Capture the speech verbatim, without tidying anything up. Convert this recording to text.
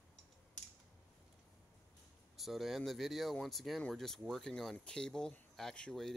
So to end the video, once again, we're just working on cable actuated.